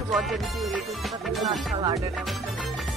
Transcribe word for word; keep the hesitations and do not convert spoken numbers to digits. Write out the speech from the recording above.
बहुत जेलसी हो रही है क्योंकि पता कितना अच्छा गार्डन है मतलब।